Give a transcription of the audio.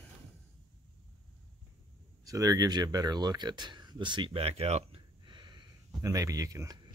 So there gives you a better look at the seat back out, and maybe you can